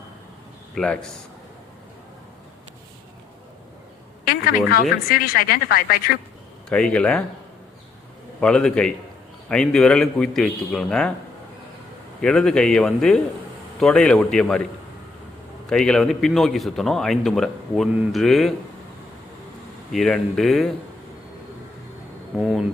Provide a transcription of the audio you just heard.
Relax. Incoming call from Sudish identified by True. கைகளை வலது கை 5 விரலையும் குவித்து வைத்துக்கொள்ளுங்க. இடது கையை வந்து தொடையில் ஒட்டிய மாதிரி கைகளை வந்து பின்னோக்கி சுற்றணும் 5 முறை. 1 2 3.